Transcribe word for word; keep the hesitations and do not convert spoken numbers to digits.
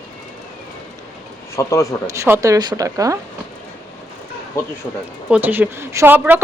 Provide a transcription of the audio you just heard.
সতেরোশো টাকা। সতেরোশো টাকা। পঁচিশশো টাকা। পঁচিশশো। সব রকম।